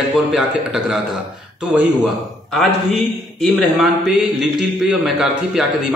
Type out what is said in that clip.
Ball पे आके अटक रहा था, तो वही हुआ। आज भी इम रहमान पे, लिटिल पे और मैकार्थी पे आके।